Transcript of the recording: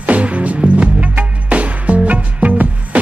(no speech)